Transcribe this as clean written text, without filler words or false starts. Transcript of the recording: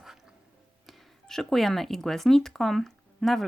Szykujemy igłę z nitką.